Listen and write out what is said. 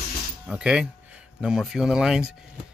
Okay, no more fuel in the lines.